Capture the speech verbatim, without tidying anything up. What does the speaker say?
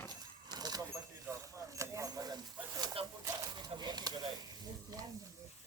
บ่ต้องไปซื้อดอกมาใส่ดอกมาสั่นไปซื้อกัมพูชาไปเขมรนี่ก็ได้